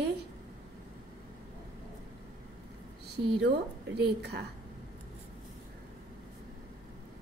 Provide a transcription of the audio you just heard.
શિરોરેખા.